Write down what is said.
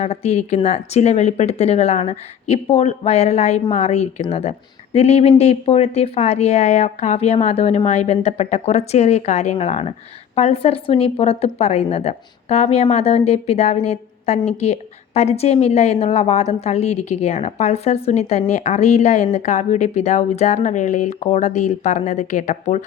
നടത്തിയിരിക്കുന്ന ചില വെളിപ്പെടുത്തലുകളാണ് ഇപ്പോൾ വൈറലായി മാറിയിരിക്കുന്നത്. ദിലീപിന്റെ ഇപ്പോഴത്തെ ഭാര്യയായ കാവ്യ മാധവനുമായി ബന്ധപ്പെട്ട കുറച്ചേറെ കാര്യങ്ങളാണ് പൾസർ സുനി പുറത്തു പറയുന്നത്. കാവ്യ മാധവന്റെ പിതാവിനെ തനിക്ക് പരിചയമില്ല എന്നുള്ള വാദം തള്ളിയിരിക്കുകയാണ്. പൾസർ സുനി തന്നെ അറിയില്ല എന്ന് കാവ്യയുടെ പിതാവ് വിചാരണ വേളയിൽ കോടതിയിൽ പറഞ്ഞത് കേട്ടപ്പോൾ.